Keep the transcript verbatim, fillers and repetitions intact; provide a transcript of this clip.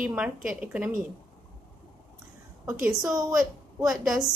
Market economy. Okay, so what what does